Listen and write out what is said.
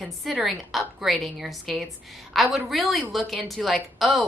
Considering upgrading your skates, I would really look into like, oh,